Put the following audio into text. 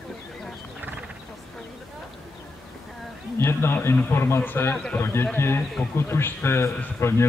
Jedna informace pro děti, pokud už jste splnili.